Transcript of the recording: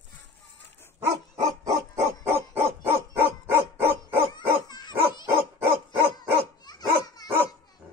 (no speech)